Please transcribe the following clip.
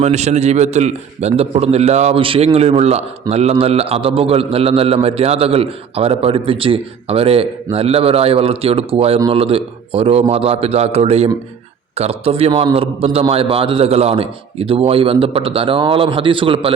മനുഷ്യന്റെ ജീവിതത്തിൽ ബന്ധപ്പെടുന്ന എല്ലാ വിഷയങ്ങളിലുമുള്ള നല്ല നല്ല അദബുകൾ, നല്ല നല്ല മര്യാദകൾ അവരെ പഠിപ്പിച്ച് അവരെ നല്ലവരായി വളർത്തിയെടുക്കുക എന്നുള്ളത് ഓരോ മാതാപിതാക്കളുടെയും കർത്തവ്യമാണ്, നിർബന്ധമായ ബാധ്യതകളാണ്. ഇതുമായി ബന്ധപ്പെട്ട ധാരാളം ഹദീസുകൾ പല.